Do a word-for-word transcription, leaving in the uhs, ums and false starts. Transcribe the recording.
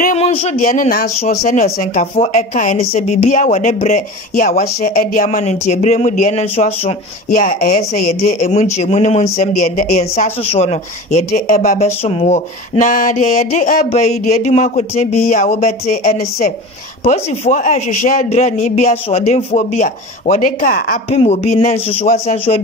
Mu nso deɛ ne n'asoɔ sɛnea ɔsɛnkafoɔ ɛkae ne sɛ biribiara wɔ ne berɛ yɛ a wahyɛ de ama no, nti ebere mu deɛ no nso aso yɛ a ɛyɛ sɛ yɛde emu nkyɛmu ne mu nsɛm deɛ yɛn nsa asosoɔ no yɛde ɛba bɛsom wɔ. Na deɛ yɛde ɛba yi, deɛ edi mu akoten bi a wɔbɛte ɛne sɛ polisifoɔ ɛrehwehwɛ drani bi asoɔdenfoɔ bi a wɔde kaa apem obi na nso so wasan so.